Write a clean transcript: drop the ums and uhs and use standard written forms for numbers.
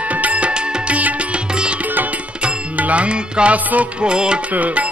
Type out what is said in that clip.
Lanka सो coat.